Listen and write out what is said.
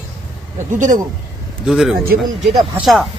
এটা দুধের গরু। দুধের গরু না? যেমন যেটা ভাষা।